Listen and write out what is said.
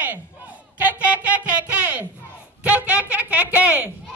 Ke, ke, ke, ke, ke. Ke, ke, ke, ke, ke.